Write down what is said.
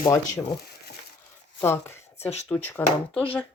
Бачимо. Так, ця штучка нам теж.